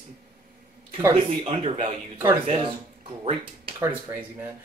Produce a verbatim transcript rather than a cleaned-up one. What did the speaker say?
Completely undervalued. Like, Card is that is great. Card is crazy, man.